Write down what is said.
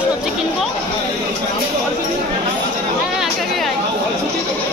সবজি কিনবো। হ্যাঁ, আগে আগে।